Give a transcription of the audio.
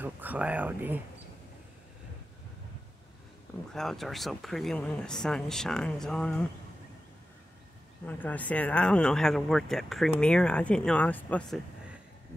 So cloudy. Them clouds are so pretty when the sun shines on them. Like I said, I don't know how to work that Premiere. I didn't know I was supposed to.